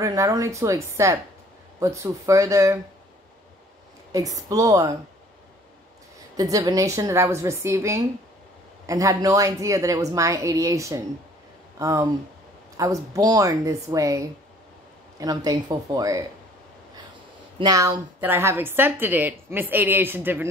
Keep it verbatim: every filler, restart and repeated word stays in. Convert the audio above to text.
Not only to accept, but to further explore the divination that I was receiving and had no idea that it was my ideation. Um, I was born this way, and I'm thankful for it. Now that I have accepted it, Miss Ideation Divination.